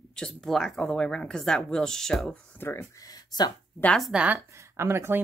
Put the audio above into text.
just black all the way around, because that will show through. So that's that. I'm going to clean